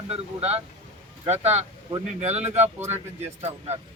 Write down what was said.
అందరూ కూడా గత కొన్ని నెలలుగా పోరాటం చేస్తూ ఉన్నారు.